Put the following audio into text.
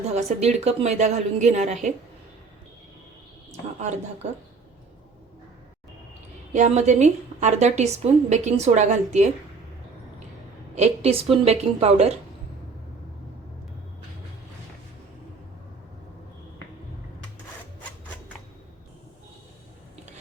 असं 1.5 कप मैदा घालून घेणार आहे. हा अर्धा कप. यामध्ये मी अर्धा टीस्पून बेकिंग सोडा घालते, 1 teaspoon baking powder.